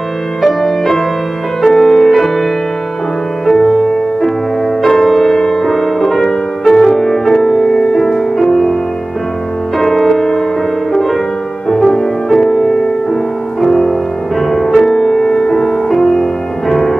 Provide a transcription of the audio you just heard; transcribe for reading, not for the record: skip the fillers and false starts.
(no speech)